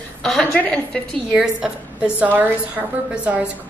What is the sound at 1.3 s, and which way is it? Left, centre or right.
A woman's voice, centre.